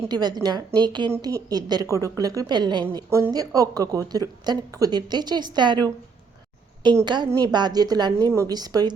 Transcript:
ఏంటి వదిన, నీకేంటి? ఇద్దరు కొడుకులకు పెళ్ళైంది, ఉంది ఒక్క కూతురు, తనకి కుదిరితే చేస్తారు. ఇంకా నీ బాధ్యతలు అన్నీ ముగిసిపోయి.